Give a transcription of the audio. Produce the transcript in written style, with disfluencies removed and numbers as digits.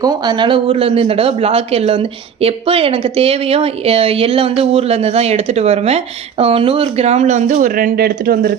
அதனால் ஊர்லேருந்து இந்த தடவை பிளாக் எள்ளை வந்து எப்போ எனக்கு தேவையோ எள்ளை வந்து ஊர்லேருந்து தான் எடுத்துகிட்டு வருவேன். 100 கிராமில் வந்து ஒரு 2 எடுத்துகிட்டு வந்திருக்கேன்.